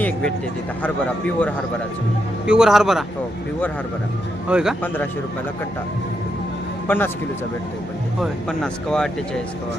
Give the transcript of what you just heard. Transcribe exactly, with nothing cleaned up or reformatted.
एक भेटते तिथं हरभरा, प्युअर हरभरा चुनी. प्युअर हरभरा. हो, प्युअर हरभरा. होय का? पंधराशे रुपयाला कट्टा, पन्नास किलोचा भेटतोय पण ते. होय. पन्नास कवा, अठ्ठेचाळीस कवा.